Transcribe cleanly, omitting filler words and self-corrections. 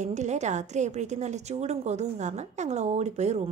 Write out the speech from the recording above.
ടെൻറ്റിൽ രാത്രി ആയപ്പോഴേക്കും നല്ല ചൂടും കൊതുകും കാരണം ഞങ്ങൾ ഓടിപ്പോയി റൂം.